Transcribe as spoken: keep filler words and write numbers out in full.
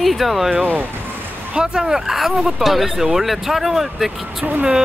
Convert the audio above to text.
이잖아요. 화장을 아무것도 안 했어요. 원래 촬영할 때 기초는.